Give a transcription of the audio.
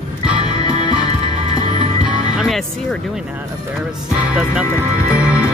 I mean, I see her doing that up there, but it does nothing.